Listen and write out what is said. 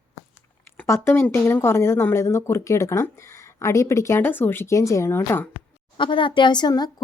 10 മിനിറ്റെങ്കിലും കുറഞ്ഞത് നമ്മളിതൊന്ന് കുറുക്കിയെടുക്കണം. അടി പിടിക്കാണ്ട് സൂക്ഷിക്കുകയും ചെയ്യണം കേട്ടോ. അപ്പോൾ അത് അത്യാവശ്യം ഒന്ന്